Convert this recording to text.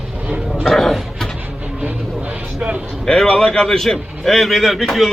Eyvallah kardeşim. Evet beyler, 1 kilo.